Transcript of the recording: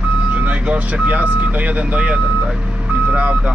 Że najgorsze piaski to 1 do 1, tak? Nieprawda.